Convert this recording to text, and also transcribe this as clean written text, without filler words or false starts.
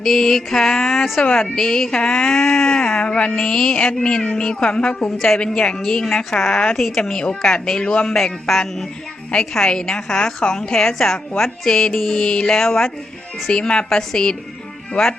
ดีค่ะ สวัสดีค่ะ วันนี้แอดมินมีความภาคภูมิใจเป็นอย่างยิ่งนะคะ ที่จะมีโอกาสได้ร่วมแบ่งปันให้ไข่นะคะ ของแท้จากวัดเจดีย์และวัดศรีมาประสิทธิ์ วัด